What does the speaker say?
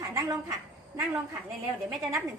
ค่ะนั่งลงค่ะ นั่งลงค่ะเร็วๆเดี๋ยวแม่จะนับ1